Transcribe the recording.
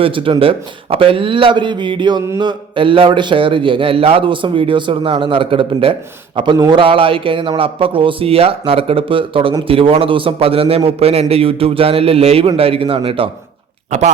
വെച്ചിട്ടുണ്ട്. അപ്പോൾ എല്ലാവരും ഈ വീഡിയോ ഒന്ന് എല്ലാവരും ഷെയർ ചെയ്യുക. ഞാൻ എല്ലാ ദിവസവും വീഡിയോസ് ഇടുന്നതാണ് നറുക്കെടുപ്പിന്റെ. അപ്പോൾ 100 ആളായി കഴിഞ്ഞാൽ നമ്മൾ അപ്പം ക്ലോസ് ചെയ്യുക, നറുക്കെടുപ്പ് തുടങ്ങും. തിരുവോണ ദിവസം 11:30 എന്റെ യൂട്യൂബ് ചാനലിൽ ലൈവ് ഉണ്ടായിരിക്കുന്നതാണ് കേട്ടോ. അപ്പോൾ.